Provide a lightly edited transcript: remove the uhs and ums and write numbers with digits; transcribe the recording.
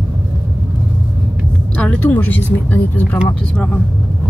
Ale tu może się zmienić. A nie, to jest brama, to jest brama.